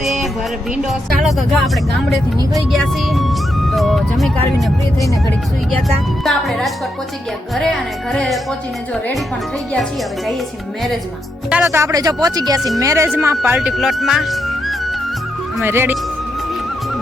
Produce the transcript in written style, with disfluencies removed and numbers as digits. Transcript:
ભર ભીંડો. ચાલો તો જો આપણે ગામડેથી નીકળી ગયા છીએ, તો જમી કાઢવીને ફ્રી થઈને ઘડીક સુઈ ગયા હતા. તો આપણે રાજકોટ પહોંચી ગયા ઘરે અને ઘરે પહોંચીને જો રેડી પણ થઈ ગયા છીએ. હવે જઈએ છીએ મેરેજમાં. ચાલો તો આપણે જો પહોંચી ગયા છીએ મેરેજમાં, પાર્ટી પ્લોટમાં. અમે રેડી.